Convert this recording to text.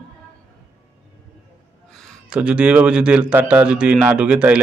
তো যদি এইভাবে যদি তারটা যদি না ঢুকে তাইলে।